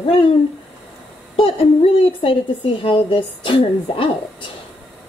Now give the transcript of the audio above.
Around, but I'm really excited to see how this turns out.